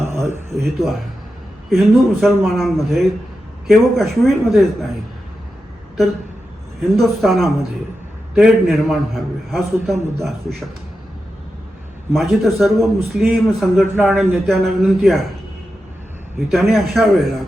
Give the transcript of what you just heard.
हेतू आहे की हिंदू मुसलमानांमध्ये केवळ काश्मीरमध्येच नाही तर हिंदुस्थानामध्ये तेढ निर्माण व्हावी, हा सुद्धा मुद्दा असू शकतो. माझी तर सर्व मुस्लिम संघटना आणि नेत्यांना विनंती आहे की त्यांनी अशा वेळेला.